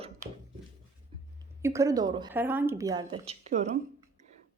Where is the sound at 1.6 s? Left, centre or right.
Centre.